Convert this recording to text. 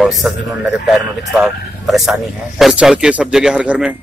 और सभी में मेरे पैर में भी थोड़ा परेशानी है। पर चढ़ के सब जगह हर घर में।